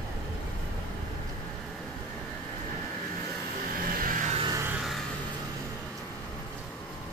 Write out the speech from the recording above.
(no speech)